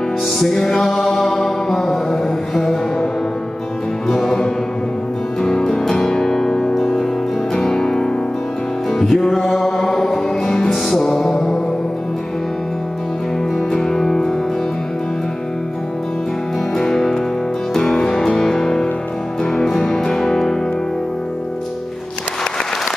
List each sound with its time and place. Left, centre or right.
0.4 s music: centre
4.1 s music: centre
13.7 s music: centre
16.7 s music: centre